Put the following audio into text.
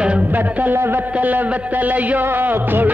வெத்தல வெத்தல வெத்தலையோ.